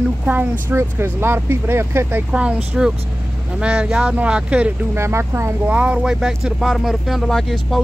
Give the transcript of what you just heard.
New chrome strips, because a lot of people, they'll cut their chrome strips. Now, man, y'all know how I cut it, do, man. My chrome go all the way back to the bottom of the fender like it's supposed.